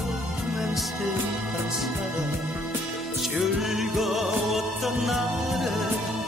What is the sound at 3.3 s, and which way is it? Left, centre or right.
Music, centre.